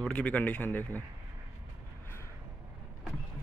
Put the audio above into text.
की भी कंडीशन देख लें।